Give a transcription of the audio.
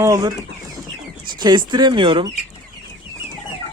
Olur kestiremiyorum.